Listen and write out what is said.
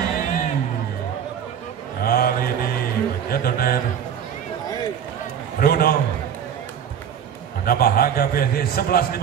Kali ini menyentuh net. Bruno menambah angka PSG 11-15.